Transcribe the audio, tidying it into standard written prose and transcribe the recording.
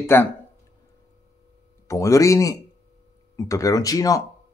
Pomodorini, un peperoncino.